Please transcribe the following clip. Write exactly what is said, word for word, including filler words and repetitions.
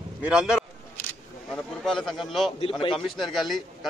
మీరందరూ మన పురపాలక సంఘంలో మన కమిషనర్ గారి.